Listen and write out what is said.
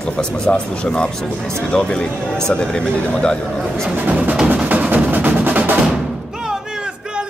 Pa smo zasluženo, apsolutno svi dobili. Sada je vrijeme da idemo dalje u nove uspjehe.